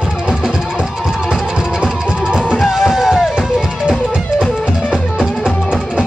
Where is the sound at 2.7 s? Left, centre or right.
Centre.